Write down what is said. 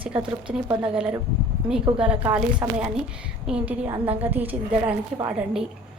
తృప్తిని పొందగలరు. మీకు గల ఖాళీ సమయాన్ని మీ ఇంటిని అందంగా తీర్చిదిద్దడానికి వాడండి.